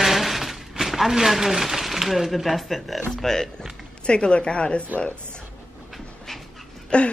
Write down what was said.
I'm never the best at this, but take a look at how this looks.